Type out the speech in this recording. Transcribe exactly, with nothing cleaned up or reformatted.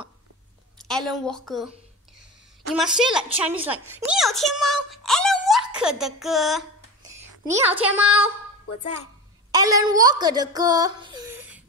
Alan Walker. You must say like Chinese, like 你好天猫，Alan Walker 的歌。你好天猫，我在。 Alan Walker 的歌。